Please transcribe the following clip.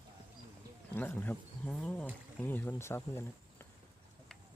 นั่นครับอ๋อนี่เพิ่นซับเพื่อนครับ